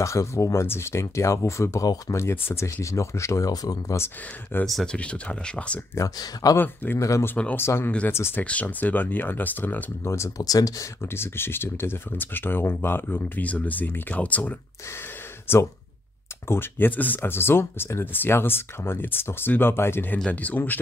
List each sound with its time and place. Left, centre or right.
0.0 s speech: left
3.9 s speech: left
4.9 s speech: centre
5.9 s speech: left
6.5 s speech: left
7.0 s speech: left
7.5 s speech: left
8.5 s speech: centre
10.1 s speech: left
11.1 s speech: left